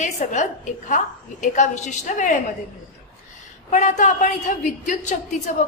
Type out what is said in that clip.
ते सगळं एका विशिष्ट वेळेमध्ये घडतं. पण आता आपण इथं विद्युत शक्तीचं.